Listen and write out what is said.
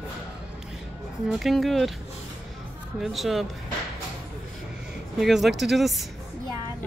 Looking good. Good job. You guys like to do this? Yeah.